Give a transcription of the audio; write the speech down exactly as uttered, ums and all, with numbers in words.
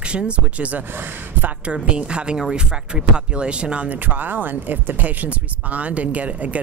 Which is a factor of being having a refractory population on the trial, and if the patients respond and get, get.